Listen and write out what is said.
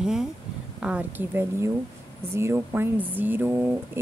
है। आर की वैल्यू 0.0।